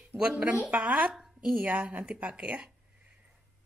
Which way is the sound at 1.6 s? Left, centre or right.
Right.